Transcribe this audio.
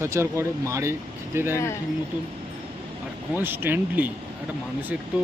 অত্যাচার করে, মারে, খেতে দেয় না ঠিক মতন। আর কনস্ট্যান্টলি একটা মানুষের তো।